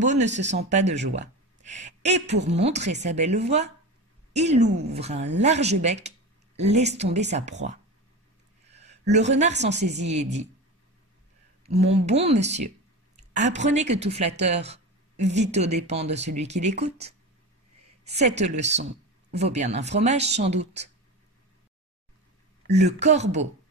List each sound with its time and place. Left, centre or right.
0.0 s a woman's voice: right
0.3 s a woman's voice: right
0.6 s a woman's voice: right
8.6 s a sound: right
9.1 s a woman's voice: right
9.5 s a woman's voice: right
10.0 s a woman's voice: right
11.6 s a woman's voice: centre
18.4 s a woman's voice: right
22.7 s a woman's voice: right